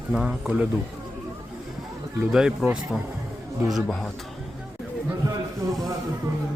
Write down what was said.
На коляду. Людей просто дуже багато.